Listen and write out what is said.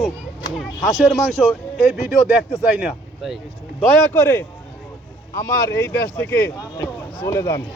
হাঁসের মাংস এই ভিডিও দেখতে চাই না, দয়া করে আমার এই দেশ থেকে চলে যান।